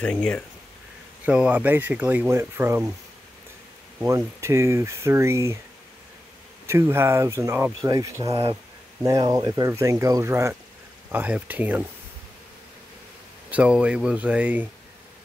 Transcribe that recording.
Yet. So I basically went from 1, 2, 3, 2 hives and observation hive. Now, if everything goes right, I have 10. So it was a